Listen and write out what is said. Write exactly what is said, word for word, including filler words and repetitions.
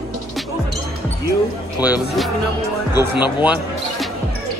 You. Clearly. Goofy number one. Goofy number one.